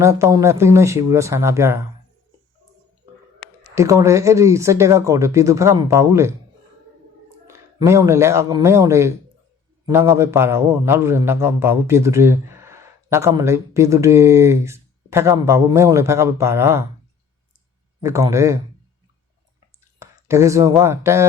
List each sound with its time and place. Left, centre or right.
0.0 s a man's voice: centre
3.8 s a man's voice: centre
7.4 s a man's voice: centre
18.0 s a man's voice: centre
20.0 s speech: centre